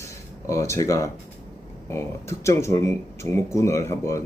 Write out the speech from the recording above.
제가 특정 종목군을 한번